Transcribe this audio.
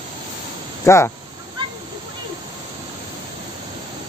Ka.